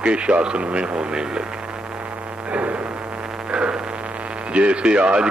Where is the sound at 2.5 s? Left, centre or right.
Right.